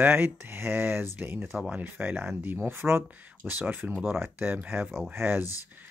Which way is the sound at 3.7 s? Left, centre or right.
Right.